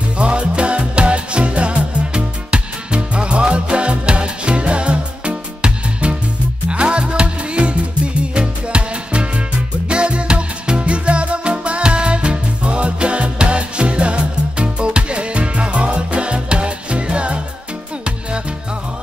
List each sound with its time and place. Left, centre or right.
0.2 s music: right